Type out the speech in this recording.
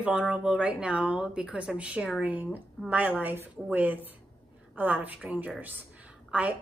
Vulnerable right now because I'm sharing my life with a lot of strangers. I